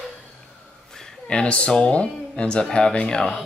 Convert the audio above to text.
Anasol ends up having a